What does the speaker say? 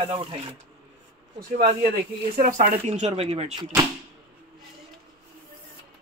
फ़ायदा उठाइए। उसके बाद ये देखिए, ये सिर्फ 350 रुपये की बेडशीट है।